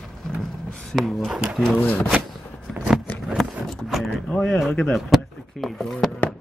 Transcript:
Let's see what the deal is. I set the bearing. Oh yeah, look at that plastic cage all around.